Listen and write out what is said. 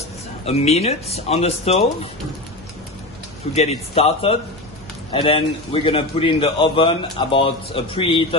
A minute on the stove to get it started, and then we're gonna put in the oven about a preheat.